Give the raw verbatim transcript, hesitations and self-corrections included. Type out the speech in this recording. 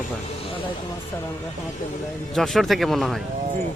ওয়ালাইকুম আসসালাম রহমতুল্লাহ। যশোর থেকে মনে হয়। জি।